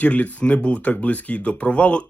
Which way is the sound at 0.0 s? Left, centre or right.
Left.